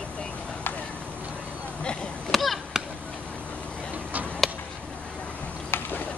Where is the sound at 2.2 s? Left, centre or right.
Centre.